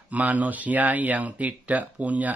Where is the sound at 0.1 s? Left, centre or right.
Right.